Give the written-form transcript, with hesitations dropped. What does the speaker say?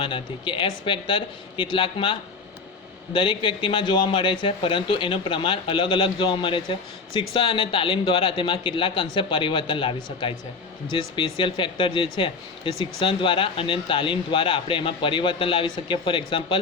નથી કે S factor કેટલાકમાં દરેક વ્યક્તિમાં જોવા મળે છે, પરંતુ એનું પ્રમાણ અલગ અલગ જોવા મળે છે. શિક્ષણ અને તાલીમ દ્વારા તેમાં કેટલાક અંશે પરિવર્તન લાવી શકાય છે. જે સ્પેશિયલ ફેક્ટર જે છે એ શિક્ષણ દ્વારા અને તાલીમ દ્વારા આપણે એમાં પરિવર્તન લાવી શકીએ. For example.